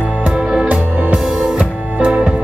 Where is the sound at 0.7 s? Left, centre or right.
Right.